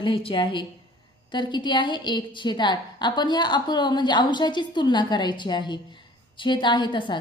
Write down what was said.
लिहायची आहे. तर किती आहे? 1/8. आपण ह्या म्हणजे अंशाचीच तुलना करायची आहे. छेद आहे तसाच.